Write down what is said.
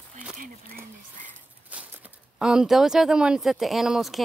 What kind of blend is that? Those are the ones that the animals can't.